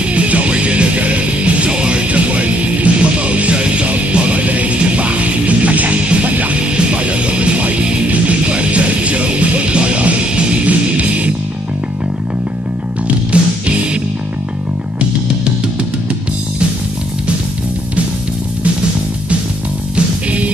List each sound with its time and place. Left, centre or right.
0.1 s music: right
13.3 s music: right
20.2 s music: right